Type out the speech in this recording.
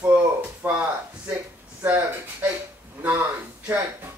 4, 5, 6, 7, 8, 9, 10.